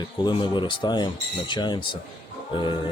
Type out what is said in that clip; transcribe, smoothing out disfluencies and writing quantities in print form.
Коли ми виростаємо, навчаємося.